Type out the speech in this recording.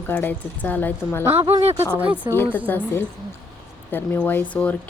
काढायचं चालू आहे. तुम्हाला आपण काय कसं आवाज खायचं हो? येतच असेल. तर मी व्हॉइस ओव्हर.